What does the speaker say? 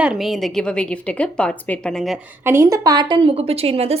எல்லாருமே இந்த give away கிஃப்ட்டுக்கு participate பண்ணுங்கள். அண்ட் இந்த பேட்டர்ன் முகப்பு செயின் வந்து